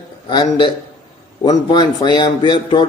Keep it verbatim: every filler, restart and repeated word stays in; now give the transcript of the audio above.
and one point five ampere. Total.